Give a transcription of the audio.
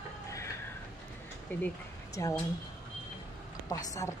Ini jalan ke pasar.